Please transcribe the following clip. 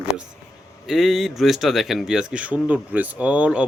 এই ড্রেসটা দেখেন বিয়াস, কি সুন্দর ড্রেস, অল।